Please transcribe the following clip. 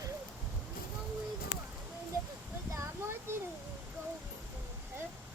우거우거 하는데 왜 나머지는 우거우거 해?